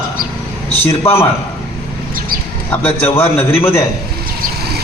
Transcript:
शिरपामाळ आपल्या जव्हार नगरीमध्ये आहे.